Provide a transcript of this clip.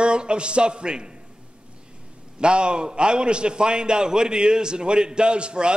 Of suffering. Now, I want us to find out what it is and what it does for us.